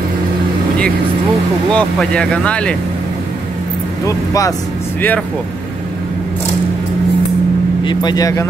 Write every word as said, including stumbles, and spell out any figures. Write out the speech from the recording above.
У них с двух углов по диагонали. Тут паз сверху и по диагонали.